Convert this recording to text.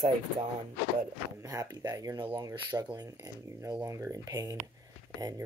That you've gone, but I'm happy that you're no longer struggling and you're no longer in pain and you're